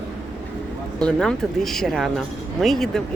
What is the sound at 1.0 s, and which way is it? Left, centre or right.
Speech, centre.